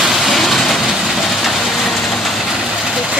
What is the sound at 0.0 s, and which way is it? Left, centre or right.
Rain, centre.